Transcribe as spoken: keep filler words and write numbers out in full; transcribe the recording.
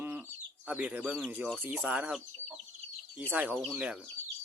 อัปเดตให้เบิ้งนี่สิออกสีสานะครับ พี่ไส้เขาหุ่นแรก